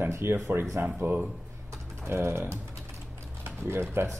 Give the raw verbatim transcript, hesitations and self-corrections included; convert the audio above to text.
And here, for example, uh, we are testing.